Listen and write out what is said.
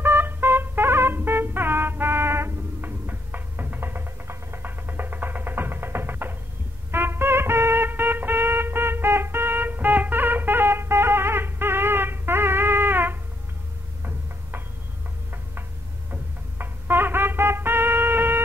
(no speech)